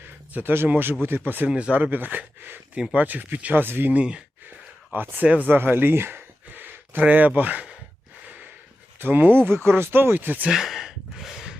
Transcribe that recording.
Це теж може бути пасивний заробіток, тим паче під час війни. А це взагалі треба. Тому використовуйте це.